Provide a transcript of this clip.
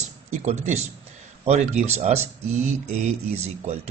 Equal to this, or it gives us EA is equal to.